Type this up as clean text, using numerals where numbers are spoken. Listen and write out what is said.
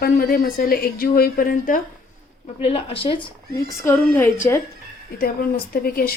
मध्ये मसाले एकजीव होईपर्यंत आपल्याला असेच मिक्स करून घ्यायचे आहेत. इथे आपण मस्तपैकी अशी.